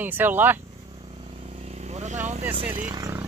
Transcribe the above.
Celular. Agora nós vamos descer ali.